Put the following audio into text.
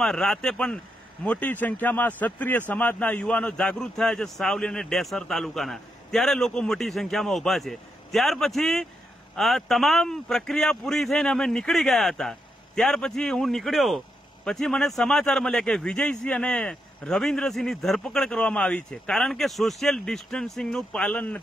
રાતે પણ મોટી સંખ્યામાં ક્ષત્રિય સમાજના યુવાનો જાગૃત થયા છે સાવલી અને ડેસર તાલુકાના, ત્યારે લોકો મોટી સંખ્યામાં ઉભા છે. ત્યાર પછી તમામ પ્રક્રિયા પૂરી થઈને અમે નીકળી ગયા હતા. ત્યાર પછી હું નીકળ્યો પછી મને સમાચાર મળ્યા કે વિજયસિંહ અને રવિન્દ્રસિંહની ધરપકડ કરવામાં આવી છે, કારણ કે સોશિયલ ડિસ્ટન્સિંગનું પાલન.